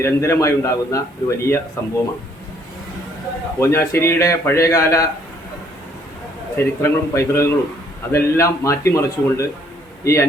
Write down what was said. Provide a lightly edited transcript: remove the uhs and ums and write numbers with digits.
നിരന്തരമായി ഉണ്ടാകുന്ന ഒരു വലിയ സംഭവമാണ്. പോഞ്ഞാശ്ശേരിയുടെ പഴയകാല ചരിത്രങ്ങളും പൈതൃകങ്ങളും അതെല്ലാം മാറ്റിമറിച്ചുകൊണ്ട് ഈ